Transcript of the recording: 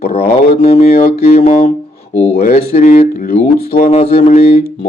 Праведним Іоакимом увесь рід людства на землі.